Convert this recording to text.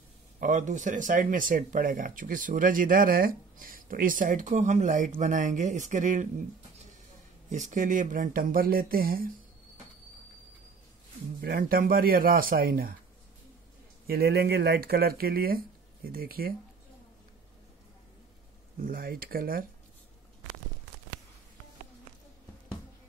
और दूसरे साइड में सेट पड़ेगा। चूंकि सूरज इधर है तो इस साइड को हम लाइट बनाएंगे। इसके लिए ब्रंट अंबर लेते हैं, ब्रंट अंबर या रॉ साइना ये ले लेंगे लाइट कलर के लिए। ये देखिए लाइट कलर।